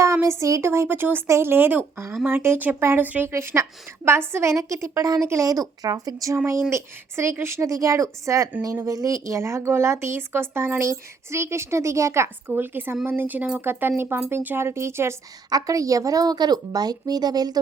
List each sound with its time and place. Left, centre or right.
0.0 s a woman's voice: right
3.3 s a woman's voice: right
6.3 s a woman's voice: right
12.5 s speech: right
15.4 s a woman's voice: right